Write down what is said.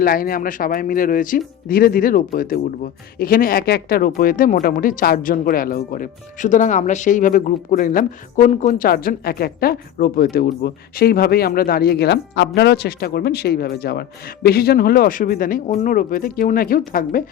লাইনে আমরা সবাই মিলে রয়েছি, ধীরে ধীরে রোপওয়েতে উঠবো। এখানে এক একটা রোপওয়েতে মোটামুটি চারজন করে অ্যালাউ করে। সুতরাং আমরা সেইভাবে গ্রুপ করে নিলাম কোন কোন চারজন এক একটা রোপওয়েতে উঠবো, সেইভাবেই আমরা দাঁড়িয়ে গেলাম। আপনারাও চেষ্টা করবেন সেইভাবে যাওয়ার। বেশি জন হলেও অসুবিধা নেই, অন্য রোপওয়েতে কেউ না কেউ থাকবে।